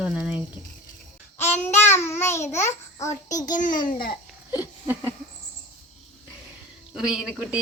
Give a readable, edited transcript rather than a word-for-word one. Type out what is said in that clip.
വന്നതായിരിക്കും. എന്റെ അമ്മ ഇത് ഒട്ടിക്കുന്നുണ്ട്. മീനുക്കുട്ടി.